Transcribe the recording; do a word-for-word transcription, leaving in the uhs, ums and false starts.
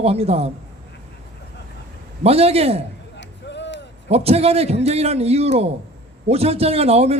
합니다. 만약에 업체 간의 경쟁이라는 이유로 오천 원짜리가 나오면.